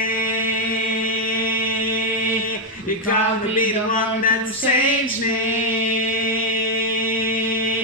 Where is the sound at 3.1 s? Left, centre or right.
Left.